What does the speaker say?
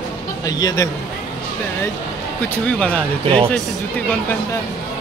और ये देखो कुछ भी बना देते हैं, ऐसे ऐसे जूते कौन पहनता है।